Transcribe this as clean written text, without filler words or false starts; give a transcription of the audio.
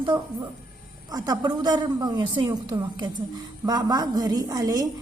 आता आपण उदाहरण पाहूया संयुक्त वाक्याचं. बाबा घरी आले.